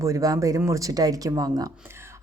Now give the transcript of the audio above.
ഭൂരിഭാഗം പേരും മുറിച്ചിട്ടായിരിക്കും വാങ്ങുക.